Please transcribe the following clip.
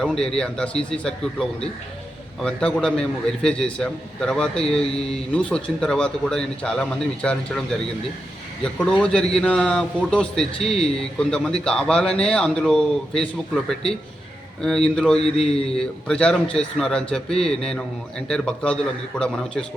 Ground area అంతా CC సర్క్యూట్లో ఉంది. అవంతా కూడా మేము వెరిఫై చేశాం. తర్వాత ఈ న్యూస్ వచ్చిన తర్వాత కూడా నేను చాలామందిని విచారించడం జరిగింది. ఎక్కడో జరిగిన ఫొటోస్ తెచ్చి కొంతమంది కావాలనే అందులో ఫేస్బుక్లో పెట్టి ఇందులో ఇది ప్రచారం చేస్తున్నారని చెప్పి నేను ఎంటైర్ భక్తాదులందరికీ కూడా మనవి చేసుకుంటున్నాను.